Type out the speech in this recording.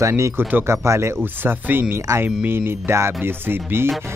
Msanii kutoka pale Usafini, I mean WCB.